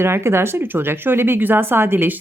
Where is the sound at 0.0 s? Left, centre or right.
Right.